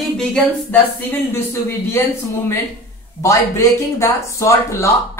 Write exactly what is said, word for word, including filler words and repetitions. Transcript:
Begins the civil disobedience movement by breaking the salt law.